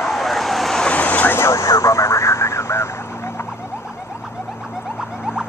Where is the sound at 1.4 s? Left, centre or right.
Left.